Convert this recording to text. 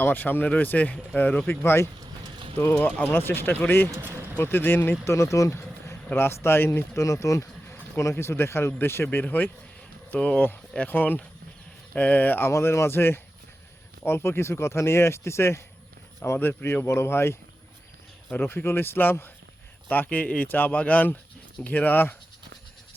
আমার সামনে রয়েছে রফিক ভাই। তো আমরা চেষ্টা করি প্রতিদিন নিত্য নতুন রাস্তায় নিত্য নতুন কোনো কিছু দেখার উদ্দেশ্যে বের হই। তো এখন আমাদের মাঝে অল্প কিছু কথা নিয়ে আসতেছে আমাদের প্রিয় বড় ভাই রফিকুল ইসলাম। তাকে এই চা বাগান ঘেরা।